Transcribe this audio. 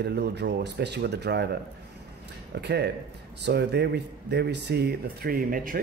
A little draw, especially with the driver. Okay, so there we see the three Metrix.